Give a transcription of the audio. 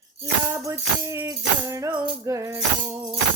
લાભ છે ઘણો ઘણો.